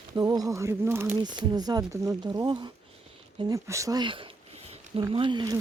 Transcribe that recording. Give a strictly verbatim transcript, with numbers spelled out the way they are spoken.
Нового грибного місця назад на дорогу. І не пішла як нормальна людина.